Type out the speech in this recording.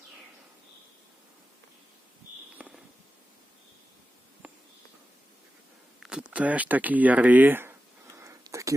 Тут теж такі яри, такі.